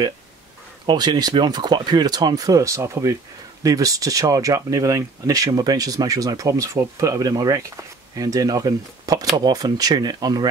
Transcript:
Obviously it needs to be on for quite a period of time first, so I'll probably leave this to charge up and everything initially on my bench just to make sure there's no problems before I put it over there in my rack, and then I can pop the top off and tune it on the rack.